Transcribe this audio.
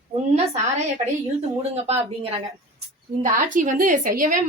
முன்ன சாராய கடையை இழுத்து மூடுங்கப்பா அப்படிங்கிறாங்க. இந்த ஆட்சி வந்து செய்யவே.